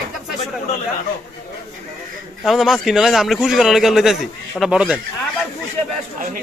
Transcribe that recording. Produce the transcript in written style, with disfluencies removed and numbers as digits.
আমাদের মাছ কিনে লাগছে, আমরা খুশি করার লেগে লইতেছি, ওটা বড় দেন। আবার খুশি বেশ।